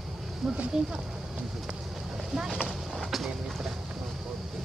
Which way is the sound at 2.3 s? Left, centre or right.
Centre.